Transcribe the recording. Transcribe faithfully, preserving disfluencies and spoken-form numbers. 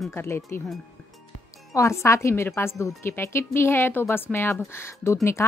कर लेती हूँ। और साथ ही मेरे पास दूध की पैकेट भी है, तो बस मैं अब दूध निकाल।